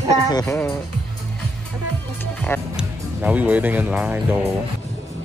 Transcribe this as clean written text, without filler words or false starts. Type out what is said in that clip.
Now we waiting in line though.